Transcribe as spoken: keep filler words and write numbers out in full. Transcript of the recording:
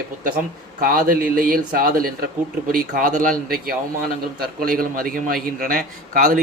புத்தகம். காதல் இல்லையேல் சாதல் என்ற கூற்றுப்படி காதலால் இன்றைக்கு அவமானங்களும் தற்கொலைகளும் அதிகமாகின்றன. காதலி.